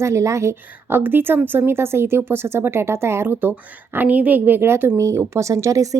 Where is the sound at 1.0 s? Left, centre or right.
Right.